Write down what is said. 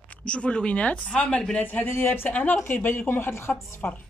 نشوفوا اللوينات. ها ما البنات، هذا اللي لابسه أنا راه كيبان لكم واحد الخط صفر.